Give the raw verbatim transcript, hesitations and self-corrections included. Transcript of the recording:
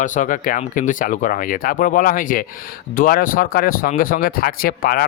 সরকার camp কিন্তু চালু করা হয়েছে। তারপরে বলা হয়েছে, দুয়ারে সরকারের সঙ্গে সঙ্গে থাকছে পাড়ার।